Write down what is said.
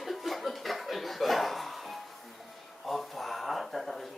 Opa, tata weźmie.